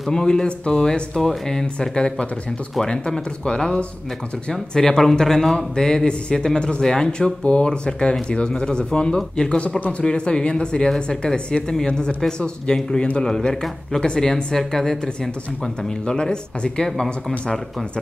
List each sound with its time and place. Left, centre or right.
0.1 s a man's voice: centre
16.1 s speech: left